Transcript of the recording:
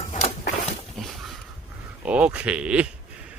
Okay.